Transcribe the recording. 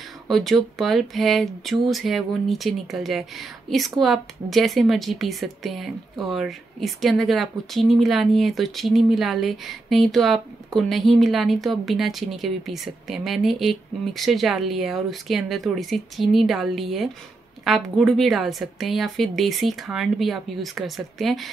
और जो पल्प है, जूस है, वो नीचे निकल जाए। इसको आप जैसे मर्जी पी सकते हैं और इसके अंदर अगर आपको चीनी मिलानी है तो चीनी मिला ले, नहीं तो आपको नहीं मिलानी तो आप बिना चीनी के भी पी सकते हैं। मैंने एक मिक्सर जार लिया है और उसके अंदर थोड़ी सी चीनी डाल ली है। आप गुड़ भी डाल सकते हैं या फिर देसी खांड भी आप यूज़ कर सकते हैं।